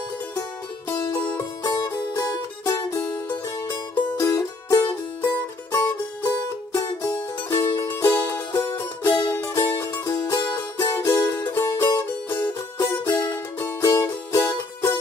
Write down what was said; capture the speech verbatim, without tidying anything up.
(no speech)